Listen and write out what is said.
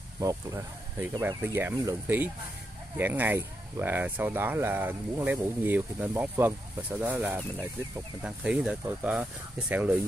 Một là thì các bạn phải giảm lượng khí giãn ngày, và sau đó là muốn lấy mủ nhiều thì nên bón phân, và sau đó là mình lại tiếp tục mình tăng khí để coi có cái sản lượng.